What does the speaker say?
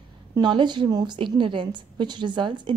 Knowledge removes ignorance, which results in